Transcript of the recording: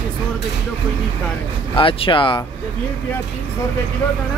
100 रुपए किलो कोई नहीं खा रहे। अच्छा। जब ये प्याज 300 रुपए किलो था ना।